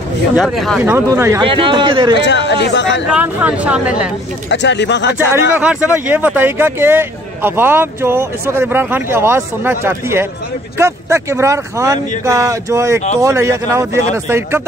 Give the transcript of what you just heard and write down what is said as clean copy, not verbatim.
यार ना दो ना यार, क्यों धक्के दे रहे हो? अच्छा, अलीमा खान, इमरान खान शामिल है। अच्छा अलीमा खान। अच्छा अलीमा खान साहब, ये बताइएगा कि अवाम जो इस वक्त इमरान खान की आवाज़ सुनना चाहती है, कब तक इमरान खान का जो एक कॉल है या कब तक?